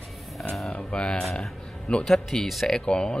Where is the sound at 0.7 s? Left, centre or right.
Centre.